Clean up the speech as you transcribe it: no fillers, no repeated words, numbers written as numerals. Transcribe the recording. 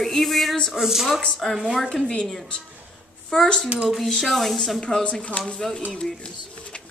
E-readers or books are more convenient. First, we will be showing some pros and cons about e-readers.